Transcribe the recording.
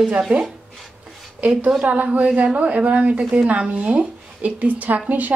যাবে। এই তো টালা হয়ে গেল। এবার আমি এটাকে নামিয়ে একটি ছাঁকনির।